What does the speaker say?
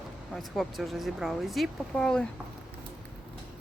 Ось хлопці вже зібрали зіп, поклали.